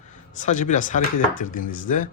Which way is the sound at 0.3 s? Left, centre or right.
Centre.